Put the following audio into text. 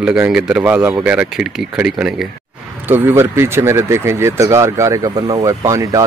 लगाएंगे, दरवाज़ा वगैरह खिड़की खड़ी करेंगे। तो व्यूअर पीछे मेरे देखें ये तगार गारे का बना हुआ है, पानी डाल।